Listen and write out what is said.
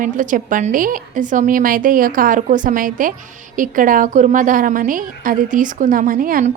కామెంట్లో చెప్పండి. సో మేమైతే ఇక కారు కోసం అయితే ఇక్కడ కుర్మదారం అని అది తీసుకుందామని.